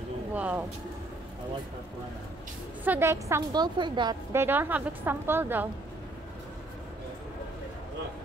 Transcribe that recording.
Wow. I like that brand. So the example for that, they don't have example though.